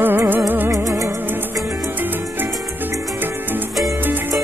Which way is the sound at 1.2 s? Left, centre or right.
Right.